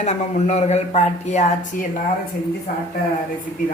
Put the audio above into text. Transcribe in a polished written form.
நம்ம முன்னோர்கள், பாட்டி, ஆச்சி எல்லாரும் செஞ்சு சாப்பிட்ட ரெசிபி தான்.